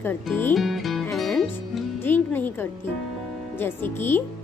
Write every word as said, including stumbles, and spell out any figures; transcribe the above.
करती and drink नहीं करती, जैसे कि।